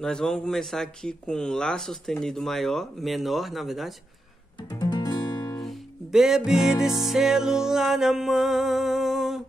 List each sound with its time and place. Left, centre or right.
0.0 s speech: centre
4.6 s guitar: centre
5.6 s music: centre